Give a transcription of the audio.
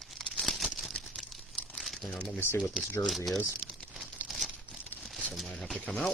Hang on, let me see what this jersey is. This one might have to come out.